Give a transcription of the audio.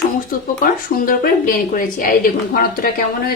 সমস্ত উপকরণ সুন্দর করে ব্লেন্ড করেছি। আর এই দেখুন ঘনত্বটা কেমন হয়েছে।